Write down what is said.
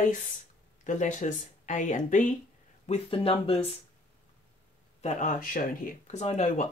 The letters A and B with the numbers that are shown here, because I know what